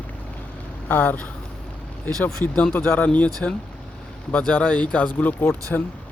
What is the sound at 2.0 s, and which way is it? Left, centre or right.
Speech, left.